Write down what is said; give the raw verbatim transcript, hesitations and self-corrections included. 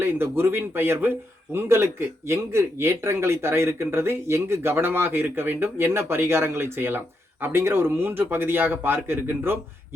இந்த குருவின் பெயர்வு உங்களுக்கு எங்கு ஏற்றங்களை தர இருக்கின்றது, எங்கு கவனமாக இருக்க வேண்டும், என்ன பரிகாரங்களை செய்யலாம் அப்படிங்கிற ஒரு மூன்று பகுதியாக பார்க்க இருக்கின்றோம்.